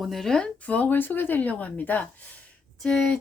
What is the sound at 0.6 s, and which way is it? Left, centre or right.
Speech, left.